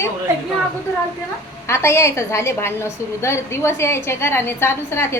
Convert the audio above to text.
मी अगोदर आलते ना. आता यायचं झाले भांडणं सुरू, दर दिवस यायचे घराने चालूच राहते.